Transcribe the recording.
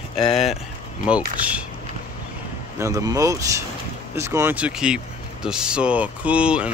Add mulch. Now the mulch is going to keep the soil cool and